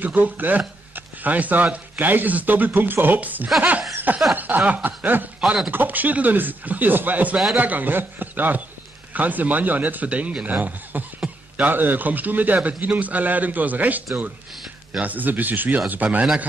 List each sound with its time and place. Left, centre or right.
0.0 s speech: right
4.1 s snicker: right
5.7 s speech: right